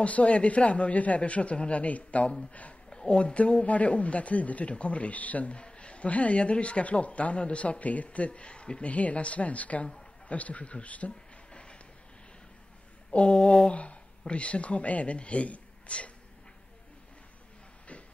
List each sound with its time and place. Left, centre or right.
0.0 s speech: left
2.9 s speech: left
3.6 s speech: left
5.6 s speech: left
11.5 s vehicle: left
13.1 s a sound: left
13.7 s speech: left